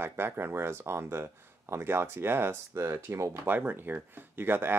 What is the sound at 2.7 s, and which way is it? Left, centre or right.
Speech, right.